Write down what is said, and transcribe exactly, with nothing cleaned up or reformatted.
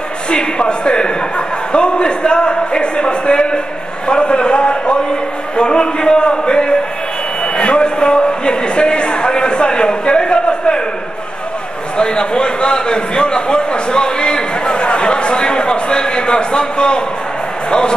Sin pastel. ¿Dónde está ese pastel para celebrar hoy por última vez nuestro dieciséis aniversario? ¡Que venga el pastel! Está ahí la puerta, atención, la puerta se va a abrir y va a salir un pastel. Mientras tanto, vamos a